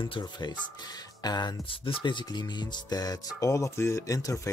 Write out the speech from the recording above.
Interface. And this basically means that all of the interface